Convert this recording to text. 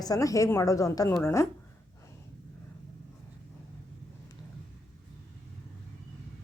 ಹೇಗೆ ಮಾಡೋದು ಅಂತ ನೋಡೋಣ.